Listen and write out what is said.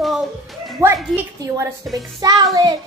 So what do you want us to make salad?